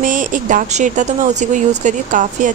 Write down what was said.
में एक dark shade था तो मैं उसी को यूज़ करी, काफ़ी।